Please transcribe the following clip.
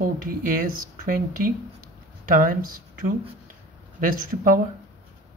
40 is 20 times 2 raised to the power.